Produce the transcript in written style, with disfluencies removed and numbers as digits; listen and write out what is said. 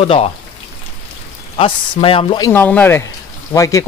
ꯗꯣ ꯑꯁ ꯃꯌꯥꯝ ꯂꯣꯏ ꯉꯥꯎꯅꯔꯦ YK.